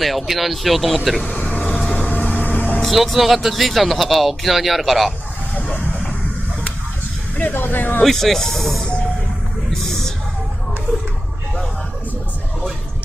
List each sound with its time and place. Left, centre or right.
0.0 s speech: centre
1.9 s vehicle: left
2.8 s speech: centre
7.3 s speech: left
8.0 s speech: centre
8.8 s music: left
9.7 s a sound: centre